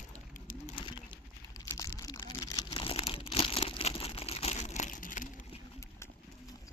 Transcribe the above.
(no speech)